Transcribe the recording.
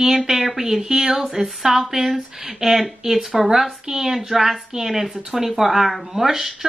Skin therapy. It heals, it softens, and it's for rough skin, dry skin, and it's a 24-hour moisturizer.